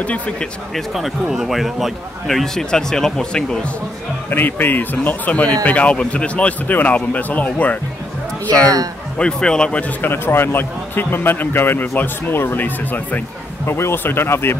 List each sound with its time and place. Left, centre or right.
0.0 s speech: left
0.7 s speech: centre
4.3 s speech: left
9.2 s speech: centre
10.0 s speech: left
13.7 s speech: left